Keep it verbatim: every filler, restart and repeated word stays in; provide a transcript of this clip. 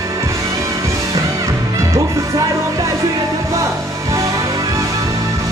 ฮุกสุดท้ายร้องได้ช่วยกันครับมา